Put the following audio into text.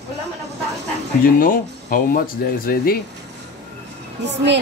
You know how much there is ready? 10,000.